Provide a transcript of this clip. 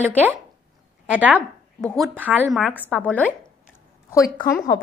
তোমালোকে এটা বহুত ভাল মাৰ্কছ পাবলৈ সক্ষম হ'বা।